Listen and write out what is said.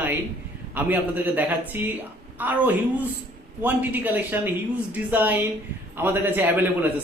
আমি আপনাদেরকে দেখাচ্ছি আরও huge quantity collection, huge design আমাদের কাছে অ্যাভেলেবল আছে।